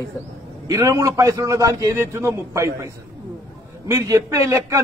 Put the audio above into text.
23 పైసలు ఉన్న దానికి ఏదైతుందో 35 పైసలు. మీరు చెప్పే లెక్క.